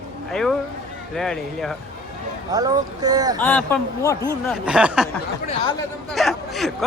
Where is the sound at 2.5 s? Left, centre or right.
Centre.